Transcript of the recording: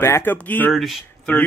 Backup Geek. Third.